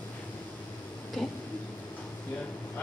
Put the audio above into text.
Okay. Yeah.